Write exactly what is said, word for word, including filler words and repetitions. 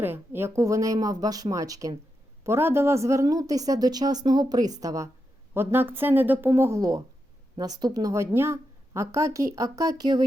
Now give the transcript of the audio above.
Яку винаймав Башмачкін, порадила звернутися до частного пристава, однак це не допомогло. Наступного дня Акакій Акакійович.